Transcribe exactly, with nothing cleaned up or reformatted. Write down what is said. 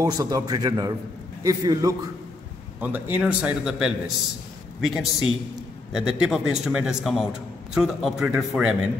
Course of the obturator nerve. If you look on the inner side of the pelvis, we can see that the tip of the instrument has come out through the obturator foramen.